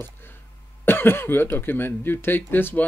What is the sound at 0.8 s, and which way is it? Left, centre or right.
Speech, left.